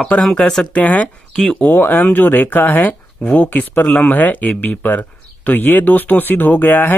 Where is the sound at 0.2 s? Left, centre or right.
Centre.